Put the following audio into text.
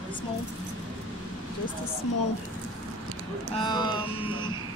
Small, just a small.